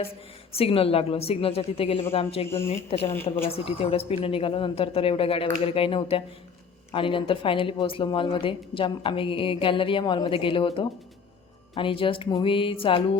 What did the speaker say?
Signal लागलो. सिग्नलच्या तिथे गेले बघा आमचे 1-2 मिनिट. त्याच्यानंतर बघा सिटी तेवढ्या स्पीडनं निघालो. नंतर तर एवढ्या गाड्या वगैरे काही नव्हत्या. आणि नंतर फायनली पोहोचलो मॉलमध्ये, ज्या आम्ही गॅलरिया मॉलमध्ये गेलो होतो. आणि जस्ट मूव्ही चालू.